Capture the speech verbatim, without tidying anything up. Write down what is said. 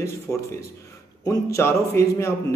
Fourth phase. उन चारों phase में आप।